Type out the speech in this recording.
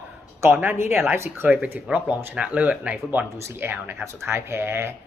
ก่อนหน้านี้เนี่ยไลป์ซิกเคยไปถึงรอบรองชนะเลิศในฟุตบอล UCL นะครับสุดท้ายแพ้